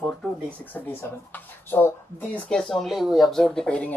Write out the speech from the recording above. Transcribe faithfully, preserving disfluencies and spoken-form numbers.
Four to D six, D seven. So these case only we observe the pairing.